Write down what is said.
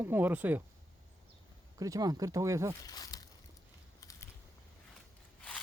꽁꽁 얼었어요. 그렇지만 그렇다고 해서.